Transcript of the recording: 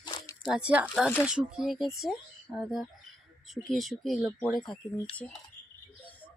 গাছে আধা আধা শুকিয়ে গেছে, আধা শুকিয়ে শুকিয়ে এগুলো পড়ে থাকে নিচে।